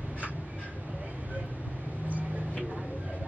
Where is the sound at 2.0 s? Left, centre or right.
Right.